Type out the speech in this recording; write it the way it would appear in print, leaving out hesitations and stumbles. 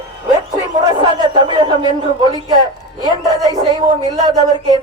வெற்றி முரசாக தமிழகம் என்று ஒலிக்க இயன்றதை செய்வோம் இல்லாதவர்க்கு.